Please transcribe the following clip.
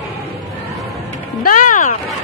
Duck.